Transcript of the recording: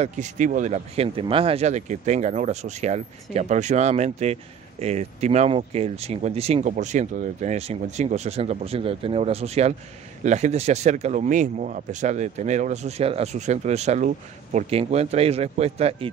Adquisitivo de la gente, más allá de que tengan obra social, que aproximadamente estimamos que el 55% debe tener, 55 o 60% debe tener obra social, la gente se acerca a lo mismo, a pesar de tener obra social, a su centro de salud, porque encuentra ahí respuesta y